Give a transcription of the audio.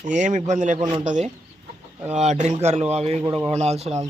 ఏమి ఇబ్బంది లేకుండా ఉంటుంది. డ్రింకర్లు అవి కూడా కొనాల్సిన.